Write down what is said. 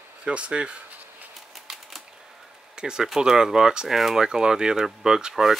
Fail-safe. Okay, so I pulled it out of the box, and like a lot of the other Bugz products,